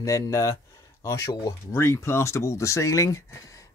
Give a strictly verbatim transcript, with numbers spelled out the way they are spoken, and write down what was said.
And then uh, I shall re-plasterboard the ceiling.